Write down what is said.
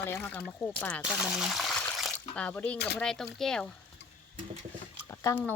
แล้วเราก็มาคู่ป่าก่อนบัดนี้ ป่าบดิ้งกับพอได้ต้มแจ่ว ปลากั้ง